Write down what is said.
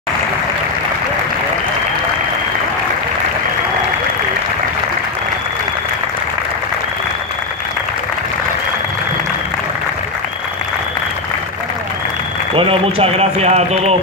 Bueno, muchas gracias a todos.